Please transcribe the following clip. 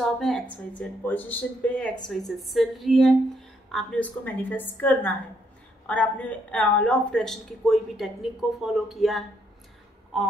Job है, XYZ position पे है, XYZ salary है, आपने उसको मैनिफेस्ट करना है और आपने law of attraction की कोई भी टेक्निक को फॉलो किया है।